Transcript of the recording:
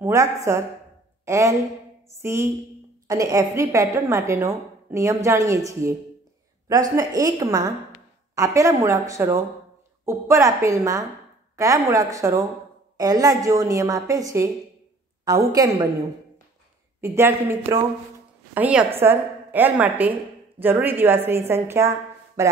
મૂળાક્ષર L, C અને એફની pattern માટેનો નિયમ જાણીએ છીએ. પ્રશ્ન 1માં આપેલા મૂળાક્ષરો ઉપર આપેલમાં કયા મૂળાક્ષરો એલના જેવો નિયમ આપે છે? આવું કેમ બન્યું? વિદ્યાર્થી મિત્રો, અહીં અક્ષર એલ માટે જરૂરી દિવાસળીની સંખ્યા.